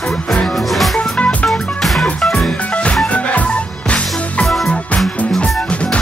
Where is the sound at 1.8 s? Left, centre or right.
Centre.